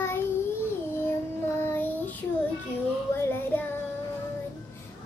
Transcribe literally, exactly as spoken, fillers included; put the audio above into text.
അമ്മ ഈശോയ്ക്കു വളരാൻ.